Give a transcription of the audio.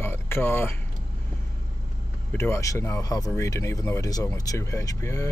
Start the car. We do actually now have a reading, even though it is only 2 HPA.